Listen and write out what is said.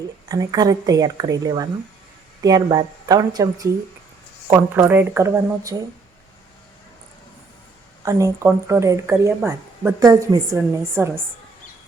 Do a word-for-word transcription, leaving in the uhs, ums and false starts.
અને ઘરે જ તૈયાર કરી લેવાનું. ત્યારબાદ ત્રણ ચમચી કોર્નફ્લોર એડ કરવાનો છે અને કોર્નફ્લોર એડ કર્યા બાદ બધા જ મિશ્રણને સરસ.